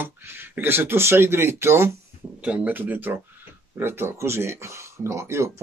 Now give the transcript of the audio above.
Perché se tu sei dritto, te mi metto dietro, dritto così, no, io.